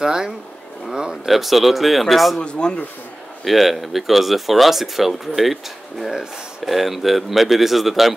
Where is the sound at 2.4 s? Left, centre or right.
Left.